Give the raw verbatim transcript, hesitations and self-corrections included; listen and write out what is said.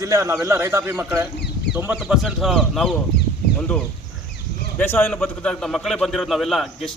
ಜಿಲ್ಲೆಯ ನಾವೆಲ್ಲ ರೈತಾಪಿ ಮಕ್ಕಳೇ. ತೊಂಬತ್ತು ಪರ್ಸೆಂಟ್ ನಾವು ಒಂದು ಬೇಸಾಯವನ್ನು ಬದುಕಿದ ಮಕ್ಕಳೇ ಬಂದಿರೋದು ನಾವೆಲ್ಲ. ಗೆಸ್ಟ್.